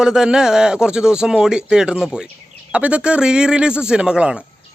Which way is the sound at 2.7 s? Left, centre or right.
Right.